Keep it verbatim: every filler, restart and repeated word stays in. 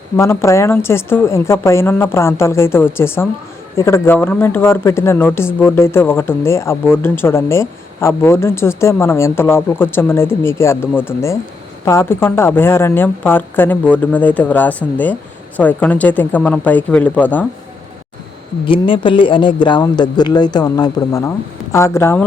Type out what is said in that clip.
మనం ప్రయాణం చేస్తూ ఇంకా పైనున్న ప్రాంతాలకైతే వచ్చేసాం. ఇక్కడ గవర్నమెంట్ వారు పెట్టిన నోటీస్ బోర్డు అయితే ఒకటి ఉంది. ఆ బోర్డుని చూడండి. ఆ బోర్డుని చూస్తే మనం ఎంత లోపలికి వచ్చామనేది మీకే అర్థమవుతుంది. పాపికొండ అభయారణ్యం పార్క్ అని బోర్డు మీద అయితే వ్రాసింది. సో ఇక్కడ నుంచి అయితే ఇంకా మనం పైకి వెళ్ళిపోదాం. గిన్నెపల్లి అనే గ్రామం దగ్గరలో అయితే ఉన్నాం ఇప్పుడు మనం. ఆ గ్రామం.